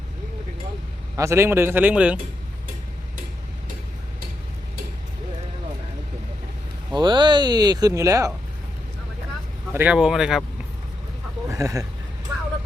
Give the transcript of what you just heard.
เอาสลิงมาดึงสลิงมาดึง โอ้ยขึ้นอยู่แล้ว สวัสดีครับผมสวัสดีครับ